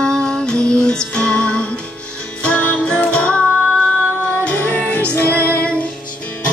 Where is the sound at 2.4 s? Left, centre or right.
Left.